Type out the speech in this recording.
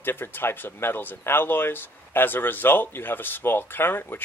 Different types of metals and alloys. As a result, you have a small current which